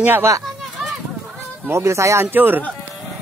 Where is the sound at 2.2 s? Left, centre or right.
Right.